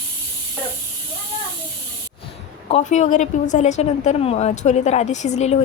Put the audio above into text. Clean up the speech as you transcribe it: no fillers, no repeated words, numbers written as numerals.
Coffee वगैरे पिऊन झाल्याच्या नंतर छोले तर आधी शिजलेले होते.